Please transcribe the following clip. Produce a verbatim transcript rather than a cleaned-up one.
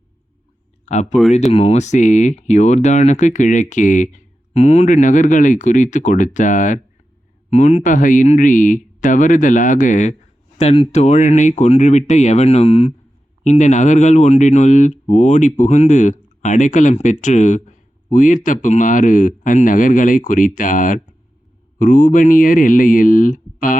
அப்பொழுது மோசே யோர்தானுக்குக் கிழக்கே மூன்று நகர்களைக் குறித்துக் கொடுத்தார். முன்பகையின்றித் தவறுதலாகத் தன் தோழனைக் கொன்றுவிட்ட எவனும் இந்த நகர்கள் ஒன்றினுள் ஓடிப் புகுந்து அடைக்கலம் பெற்று உயிர் தப்புமாறு அந்நகர்களைக் குறித்தார். ரூபனியர் எல்லையில்.